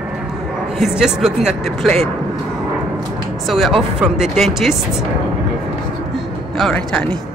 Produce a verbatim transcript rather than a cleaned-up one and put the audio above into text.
He's just looking at the plane. So we are off from the dentist. All right, honey.